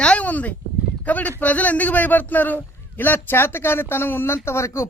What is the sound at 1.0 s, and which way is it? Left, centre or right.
Speech, left.